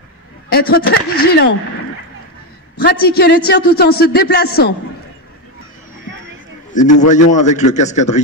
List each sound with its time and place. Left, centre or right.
0.5 s speech: left
3.1 s speech: left
6.7 s speech: left